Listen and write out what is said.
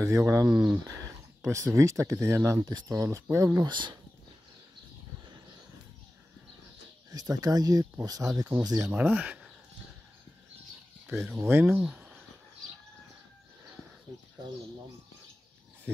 Dio gran, pues, su vista que tenían antes todos los pueblos. Esta calle, pues sabe cómo se llamará. Pero bueno.